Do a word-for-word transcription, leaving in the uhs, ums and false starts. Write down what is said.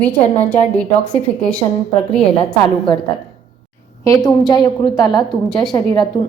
द्विचरणाच्या detoxification प्रक्रियेला चालू करतात. हे तुमच्या यकृताला तुमच्या शरीरातून.